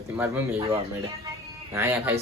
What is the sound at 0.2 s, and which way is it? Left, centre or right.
Speech, centre.